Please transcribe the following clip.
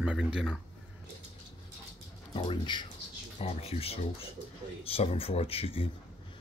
I'm having dinner. Orange barbecue sauce, southern fried chicken.